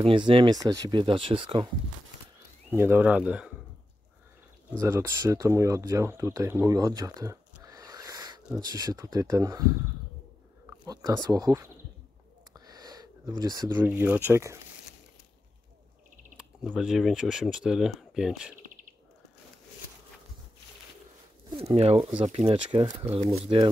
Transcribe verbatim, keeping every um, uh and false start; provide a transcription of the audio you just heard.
Pewnie z Niemiec leci biedaczysko. Nie dał rady. zero trzy to mój oddział. Tutaj mój oddział. To znaczy się tutaj ten od Nasłochów. dwudziesty drugi roczek. dwa dziewięć osiem cztery pięć. Miał zapineczkę, ale mu zdjąłem.